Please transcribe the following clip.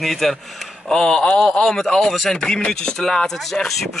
Niet. En oh, al met al, we zijn 3 minuutjes te laat. Het is echt super.